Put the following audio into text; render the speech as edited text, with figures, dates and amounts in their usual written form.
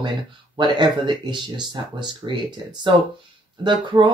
Whatever the issues that was created. So the crow.